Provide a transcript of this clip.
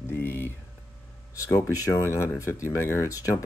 The scope is showing 150 megahertz. Jump.